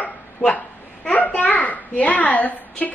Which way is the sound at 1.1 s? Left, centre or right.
Left.